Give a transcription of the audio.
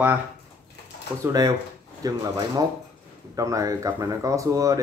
Qua có số đeo, chân là 71. Trong này cặp này nó có số.